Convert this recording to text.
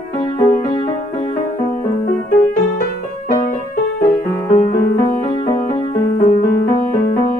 (no speech)